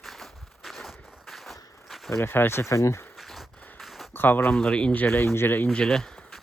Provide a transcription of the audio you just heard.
Böyle felsefenin kavramları incele incele incele.